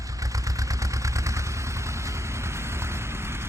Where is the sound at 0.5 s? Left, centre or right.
Right.